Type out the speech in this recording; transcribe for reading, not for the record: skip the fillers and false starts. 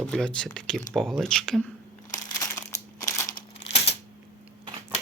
Робляться такі палички.